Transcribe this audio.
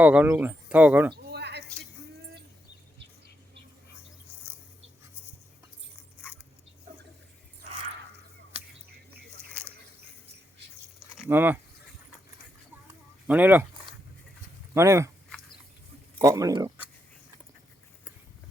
เขาลูกนะท่อเขานะ มา มา มานี่เร็ว มานี่มา เกาะมานี่ลูก